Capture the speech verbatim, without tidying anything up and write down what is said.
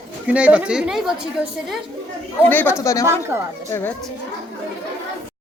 Güneybatı. Önüm güneybatıyı gösterir. Orada Güneybatı'da ne var? Banka vardır. Evet.